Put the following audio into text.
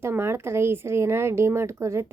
ಮಾಡ್ತಾರೆ. ಈ ಸರಿ ಏನಾರು ಡಿಮಾರ್ಟ್ಗೆ ಹೋದರೆ.